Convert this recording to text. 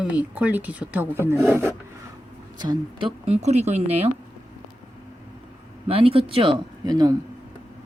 퀄리티 좋다고 했는데 잔뜩 웅크리고 있네요. 많이 컸죠? 요놈.